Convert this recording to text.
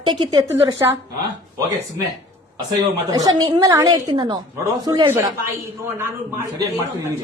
ಕಿತ್ತೆ ಎತ್ತಲು ರಶ. ಹೋಗೆ ಸುಮ್ನೆ ಅಸಹ್ಯವಾಗಿ ಮಾತಾಡ. ರಶ, ನಿನ್ ಮೇಲೆ ಆಣೆ ಇಡ್ತೀನಿ ನಾನು. ನೋಡು. ಸುಳ್ಳು ಹೇಳ್ಬೇಡ. ಬಾಯಿ ನಾನು ಸರಿಯಾಗಿ ಮಾಡ್ತೀನಿ ನಿನಗೆ.